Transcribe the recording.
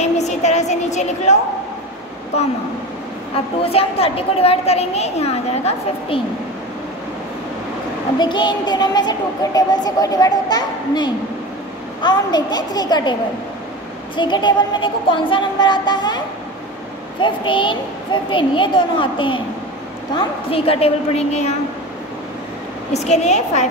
इसी तरह से नीचे लिख लो कॉमा। अब 2 से हम 30 को डिवाइड करेंगे, यहाँ आ जाएगा 15। अब देखिए इन तीनों में से 2 के टेबल से कोई डिवाइड होता है नहीं। अब हम देखते हैं 3 का टेबल। 3 के टेबल में देखो कौन सा नंबर आता है, 15 15, ये दोनों आते हैं। तो हम 3 का टेबल पढ़ेंगे यहाँ। इसके लिए 5।